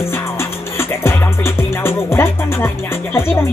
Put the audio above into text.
バッターは8番。